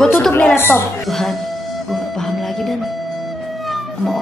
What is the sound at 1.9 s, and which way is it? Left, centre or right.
Music, centre.